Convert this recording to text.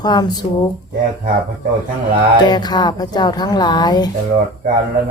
ความสุข แก่ข้าพเจ้าทั้งหลาย แก่ข้าพเจ้าทั้งหลาย ตลอดกาล